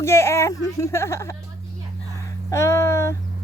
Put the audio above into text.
ยายแอน เออ